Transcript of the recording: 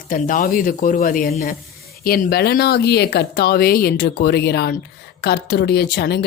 தாவீது கூறுவது என்ன? என் பெலனாகிய கர்த்தாவே என்று கூறுகிறான். கர்த்தருடைய ஜனங்கள்.